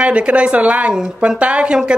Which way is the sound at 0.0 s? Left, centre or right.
Right.